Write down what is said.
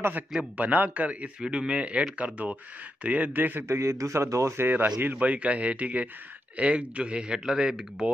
सा क्लिप बनाकर इस वीडियो में ऐड कर दो। तो ये देख सकते हो, ये दूसरा दोस्त है राहिल भाई का है, ठीक है। एक जो है हिटलर है बिग बॉस।